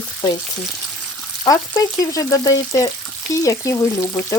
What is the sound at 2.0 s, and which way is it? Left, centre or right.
Frying, left.